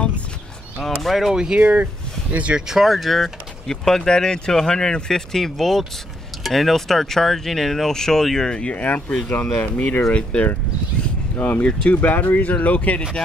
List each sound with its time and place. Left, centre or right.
1.0 s speech: centre
1.3 s speech: centre
1.6 s speech: right
2.7 s speech: centre; by 8.8 s left
9.3 s speech: left
11.0 s a sound: left
11.9 s speech: left